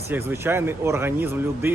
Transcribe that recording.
Як звичайний організм людини.